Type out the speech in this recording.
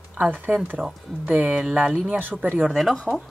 Al centro de la línea superior del ojo.